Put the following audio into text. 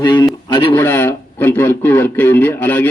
అది కూడా కొంతవరకు వర్క్ అయింది. అలాగే.